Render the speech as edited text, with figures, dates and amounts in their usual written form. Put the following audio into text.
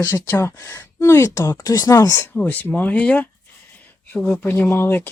Життя. Ну і так, тобто у нас ось магія, щоб ви розуміли, які.